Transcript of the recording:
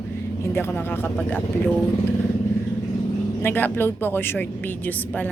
Hindi ako nakakapag-upload. Nag-upload po ako short videos pa.